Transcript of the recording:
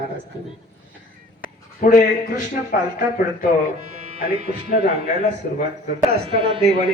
महाराज तुम्ही. पुढे कृष्ण पालथा पडतो आणि कृष्ण रांगायला सुरुवात करतो असताना देवाने.